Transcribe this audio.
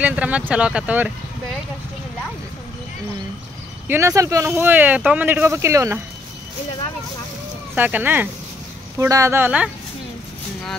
ಇಲ್ಲಿಂತ್ರ ಮತ್ತೆ ಚಲೋ ಆಕತ್ತವ್ರಿ. ಇವನ್ನ ಸ್ವಲ್ಪ ಇವನು ಹೂ ತೊಗೊಂಬಂದು ಇಟ್ಕೋಬೇಕಿಲ್ಲ ಇವನ್ನ. ಸಾಕನ ಪೂಡ ಅದಾವಲ್ಲ.